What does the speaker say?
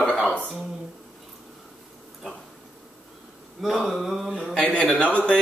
Ounce. No. No. And another thing.